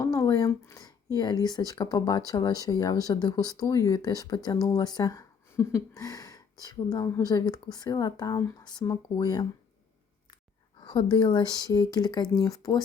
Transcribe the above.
І Алісочка побачила, що я вже дегустую, і теж потягнулася. Чудом вже відкусила, там смакує. Ходила ще кілька днів.